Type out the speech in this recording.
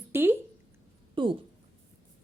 52.